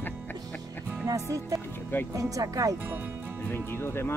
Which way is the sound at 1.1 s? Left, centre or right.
Right.